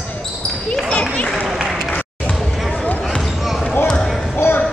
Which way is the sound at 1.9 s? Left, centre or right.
Left.